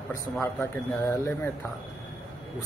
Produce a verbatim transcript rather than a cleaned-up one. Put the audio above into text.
पर समाहर्ता के न्यायालय में था।